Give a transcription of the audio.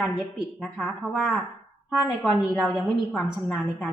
การเย็บปิดนะคะ เพราะว่าถ้าในกรณีเรายังไม่มีความชำนาญในการ